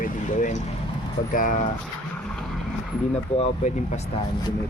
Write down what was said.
Pwedeng gawin. Pagka hindi na po ako pwedeng pastahan,